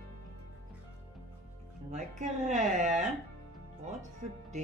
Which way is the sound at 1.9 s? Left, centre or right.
Right.